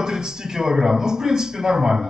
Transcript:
30 килограмм. Ну, в принципе, нормально.